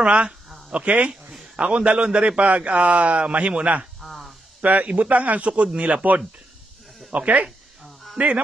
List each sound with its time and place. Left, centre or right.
0.0 s a man's voice: right
4.0 s a sound: centre
4.6 s a man's voice: right
5.4 s a man's voice: right
7.1 s a man's voice: right